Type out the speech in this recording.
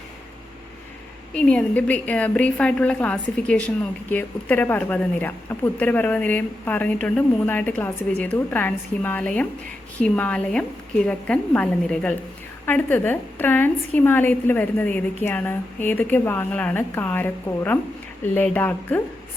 ഇനി അതിന്റെ ബ്രീഫായിട്ടുള്ള ക്ലാസിഫിക്കേഷൻ നോക്കിക്കേ. ഉത്തരപർവ്വതനിര. അപ്പോൾ ഉത്തരപർവ്വതനിരയും പറഞ്ഞിട്ടുണ്ട്, മൂന്നായിട്ട് ക്ലാസിഫൈ ചെയ്തു: ട്രാൻസ് ഹിമാലയം, ഹിമാലയം, കിഴക്കൻ മലനിരകൾ. അടുത്തത് ട്രാൻസ് ഹിമാലയത്തിൽ വരുന്നത് ഏതൊക്കെയാണ്? ഏതൊക്കെ ഭാഗങ്ങളാണ്? കാരക്കോറം, ലഡാക്ക്,